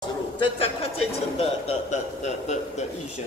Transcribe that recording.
路，在他这一次的预选。